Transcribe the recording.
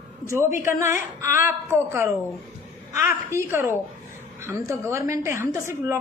जो भी करना है आपको करो, आप ही करो। हम तो गवर्नमेंट है, हम तो सिर्फ।